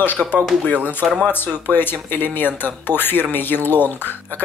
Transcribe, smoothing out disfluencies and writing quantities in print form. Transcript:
Немножко погуглил информацию по этим элементам, по фирме Yinlong.